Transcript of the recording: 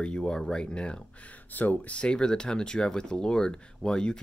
You are right now. So savor the time that you have with the Lord while you